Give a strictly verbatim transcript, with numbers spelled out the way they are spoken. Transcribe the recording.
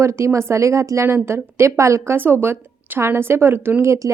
वरती मसाले घातल्यानंतर ते पालकासोबत छान असे परतून घेतले.